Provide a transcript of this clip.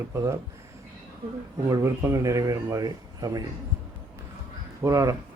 இருப்பதால் உங்கள் விருப்பங்கள் நிறைவேறுமாறு அமையும். பூராடம்.